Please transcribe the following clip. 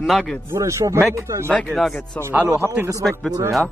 Nuggets. Bruder, ich schwör, Mac Nuggets, sorry. Hallo, habt den Respekt bitte, ja?